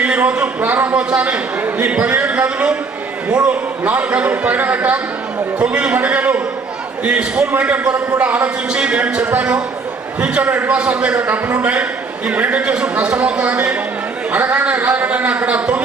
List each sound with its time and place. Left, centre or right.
0.0 s a man's voice: right